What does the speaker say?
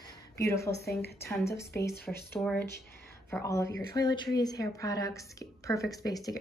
Beautiful sink, tons of space for storage for all of your toiletries, hair products, perfect space to get